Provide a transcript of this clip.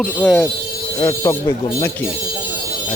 টক বেগুন নাকি?